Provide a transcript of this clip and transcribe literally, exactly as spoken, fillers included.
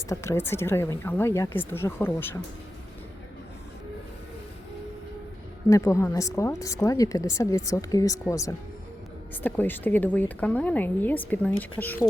тридцять гривень, але якість дуже хороша. Непоганий склад, в складі п'ятдесят відсотків віскози. З такої ж твідової тканини є спідничка.